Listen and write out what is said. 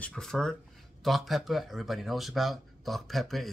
Is preferred. Dark pepper, everybody knows about. Dark pepper.